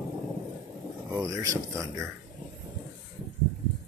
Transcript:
Oh, there's some thunder.